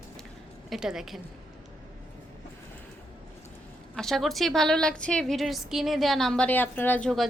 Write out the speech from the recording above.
এটা দেখেন। আশা করছি ভালো লাগছে। ভিডিওর স্ক্রিনে দেওয়া নাম্বারে আপনারা যোগাযোগ।